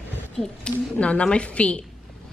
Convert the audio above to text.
No, not my feet.